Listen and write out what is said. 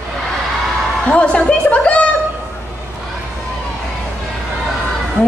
好，想听什么歌？